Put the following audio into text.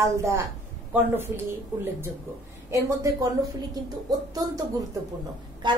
হালদা, কর্ণফুলী উল্লেখযোগ্য। এর মধ্যে কর্ণফুলী কিন্তু অত্যন্ত গুরুত্বপূর্ণ, কারণ।